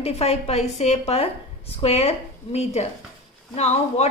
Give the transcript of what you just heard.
75 paise per square meter. Now what